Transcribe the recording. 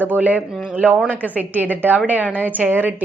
അതുപോലെ ലോണൊക്കെ സെറ്റ് ചെയ്തിട്ട് അവിടെയാണ് ചെയർ.